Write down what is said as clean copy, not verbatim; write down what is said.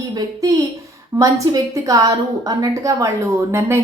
ఈ వ్యక్తి మంచి వ్యక్తి కారు అన్నట్టుగా వాళ్ళు నిర్ణయం.